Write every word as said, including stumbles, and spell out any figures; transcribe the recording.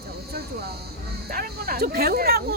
어쩔 좋아. 다른 건 안 저 배우라고.